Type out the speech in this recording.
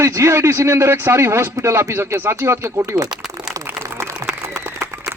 GIDC ની અંદર એક સારી હોસ્પિટલ આપી શકીએ. સાચી વાત કે ખોટી વાત?